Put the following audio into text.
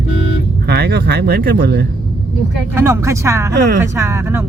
ขายก็ขายเหมือนกันหมดเลย อยู่ใกล้ๆ ขนมคชา ขนมคชา ขนม